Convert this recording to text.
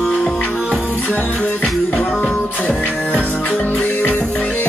Tell if you won't tell. So come be with me.